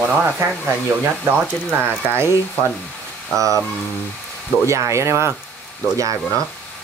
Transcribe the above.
Nó là khác là nhiều nhất, đó chính là cái phần độ dài anh em ha, độ dài của nó.